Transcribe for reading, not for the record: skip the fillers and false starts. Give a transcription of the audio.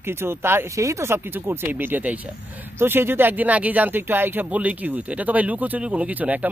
কিছু, সেই তো সব কিছু করছে এই মিডিয়াতে আইসা। তো সে যদি একদিন আগেই জানতো, একটু আইসা বললেই কি হইতো? এটা তো ভাই লুকোচুরির কোনো কিছু না। একটা।